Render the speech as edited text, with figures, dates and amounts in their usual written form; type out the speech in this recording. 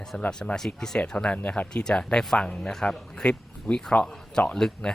สำหรับสมาชิกพิเศษเท่านั้นนะครับที่จะได้ฟังนะครับคลิปวิเคราะห์เจาะลึกนะ